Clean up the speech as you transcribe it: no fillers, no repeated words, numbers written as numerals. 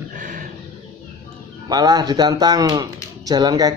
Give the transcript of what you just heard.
Malah ditantang jalan kaki.